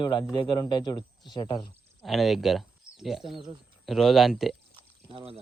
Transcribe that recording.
చూడు, అంచు దగ్గర ఉంటాయి చూడు షటర్, ఆయన దగ్గర రోజు అంతే.